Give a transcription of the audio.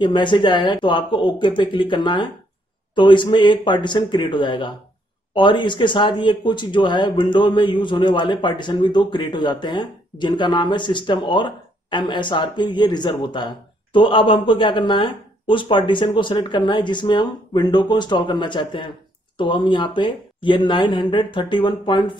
ये मैसेज आएगा, तो आपको ओके पे क्लिक करना है। तो इसमें एक पार्टीशन क्रिएट हो जाएगा और इसके साथ ये कुछ जो है विंडो में यूज होने वाले पार्टीशन भी दो क्रिएट हो जाते हैं, जिनका नाम है सिस्टम और MSRP, ये रिजर्व होता है। तो अब हमको क्या करना है, उस पार्टीशन को सेलेक्ट करना है जिसमें हम विंडो को इंस्टॉल करना चाहते हैं। तो हम यहाँ पे ये 931.